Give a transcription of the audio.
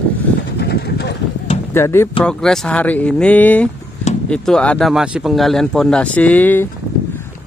Jadi progres hari ini itu ada masih penggalian pondasi.